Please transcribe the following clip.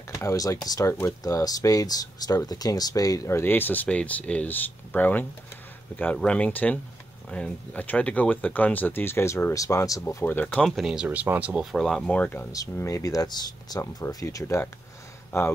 I always like to start with the spades. Start with the king of spades, or the ace of spades is Browning. We got Remington, and I tried to go with the guns that these guys were responsible for. Their companies are responsible for a lot more guns. Maybe that's something for a future deck. We